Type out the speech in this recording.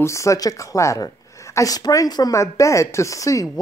Such a clatter. I sprang from my bed to see.